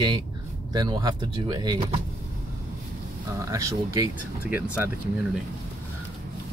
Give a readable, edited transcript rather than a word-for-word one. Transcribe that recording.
Gate, then we'll have to do a actual gate to get inside the community.